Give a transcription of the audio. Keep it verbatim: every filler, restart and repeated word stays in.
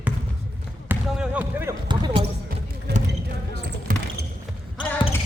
형, 형, 형, 태민이 형, 밖으로 와야 돼.